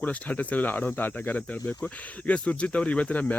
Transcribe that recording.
ಕೂಡ ಸ್ಟಾರ್ಟರ್ಸ್ ಆಡುವಂಥ ಆಟಗಾರ ಅಂತ ಹೇಳಬೇಕು. ಈಗ ಸುರ್ಜಿತ್ ಅವರು ಇವತ್ತಿನ.